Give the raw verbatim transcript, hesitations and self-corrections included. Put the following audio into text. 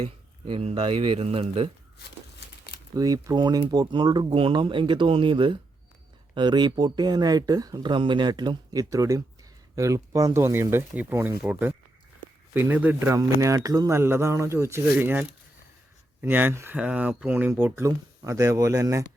ഉണ്ടായി വരുന്നുണ്ട്. ഈ പ്രൂണിങ് പോട്ടിനുള്ളൊരു ഗുണം എനിക്ക് തോന്നിയത്, റീപോട്ട് ചെയ്യാനായിട്ട് ഡ്രമ്മിനാട്ടിലും ഇത്രയൂടിയും എളുപ്പമാണെന്ന് തോന്നിയിട്ടുണ്ട് ഈ പ്രൂണിങ് പോട്ട്. പിന്നെ ഇത് ഡ്രമ്മിനാട്ടിലും നല്ലതാണോ ചോദിച്ചു കഴിഞ്ഞാൽ ഞാൻ പ്രൂണിങ് പോട്ടിലും അതേപോലെ തന്നെ.